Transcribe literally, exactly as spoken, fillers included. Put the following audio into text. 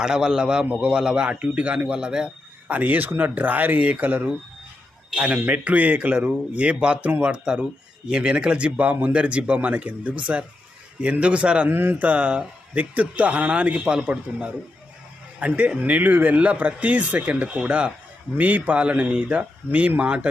ఆడవాళ్ళవా, మగవాళ్ళవా, అటు ఇటు కాని వాళ్ళవా, ఆయన వేసుకున్న డ్రాయర్ ఏ కలరు, ఆయన మెట్లు ఏ కలరు, ఏ బాత్రూమ్ వాడతారు, ఏ వెనకల జిబ్బా ముందరి జిబ్బా, మనకెందుకు సార్? ఎందుకు సార్ అంత వ్యక్తిత్వ హననానికి పాల్పడుతున్నారు? అంటే నిలువెల్ల ప్రతి సెకండ్ కూడా మీ పాలన మీద, మీ మాట.